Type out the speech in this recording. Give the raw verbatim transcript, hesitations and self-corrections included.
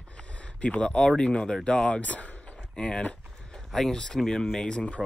people that already know their dogs, and I think it's just gonna be an amazing program.